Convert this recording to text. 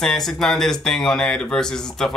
Saying 6ix9ine did his thing on that, the verses and stuff.